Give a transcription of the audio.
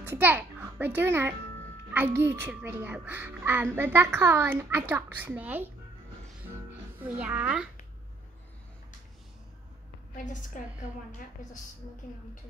Today we're doing a YouTube video. We're back on Adopt Me. We are. We're just gonna go on it. We're just looking onto